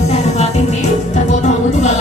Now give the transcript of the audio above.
Nafatin ne'e, ita-boot hamutuk ba.